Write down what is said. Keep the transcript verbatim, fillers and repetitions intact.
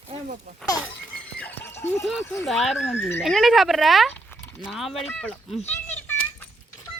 என்னடி சாப்பிட்ற? நாவல் பழம்.